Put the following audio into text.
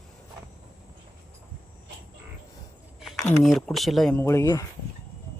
ನೀರು ಕುಡಿಸಿಲ್ಲ ಎಮ್ಮೆಗಳಿಗೆ.